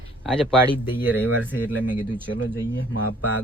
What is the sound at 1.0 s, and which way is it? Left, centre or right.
Speech, centre.